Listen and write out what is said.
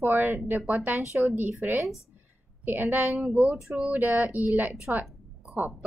For the potential difference. Okay, and then go through the electrode copper.